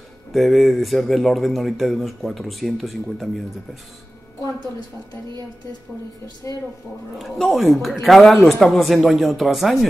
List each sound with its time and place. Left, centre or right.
0.3 s speech: centre
6.4 s speech: left
7.2 s speech: centre